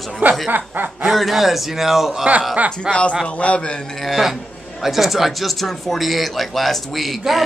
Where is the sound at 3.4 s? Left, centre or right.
Left.